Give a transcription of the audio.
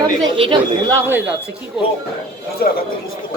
যে এটা ঘোলা হয়ে যাচ্ছে, কি করবো?